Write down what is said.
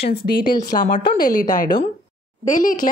டீட்டெயில்ஸ்லாம் மட்டும் டெலீட் ஆகிடும். டெலீட்டில்.